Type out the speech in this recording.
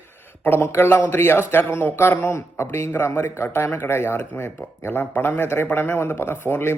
படம் மக்கள்லாம் வந்து 3 ஹவர்ஸ் தேட்டர் வந்து உட்காரணும் அப்படிங்கிற மாதிரி கட்டாயமே கிடையாது யாருக்குமே. இப்போ எல்லாம் படமே திரைப்படமே வந்து பார்த்தா ஃபோன்லேயும்.